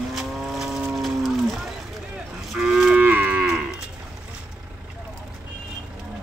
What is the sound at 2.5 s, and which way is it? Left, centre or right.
Moo, centre.